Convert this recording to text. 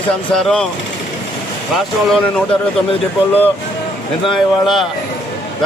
అనుసారం రాష్ట్రంలోని 169 డిపోల్లో నిన్న ఇవాళ.